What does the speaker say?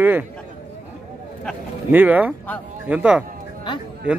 నీవే? ఎంత?